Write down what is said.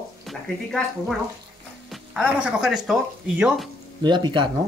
Las críticas, pues bueno. Ahora vamos a coger esto y yo lo voy a picar, ¿no?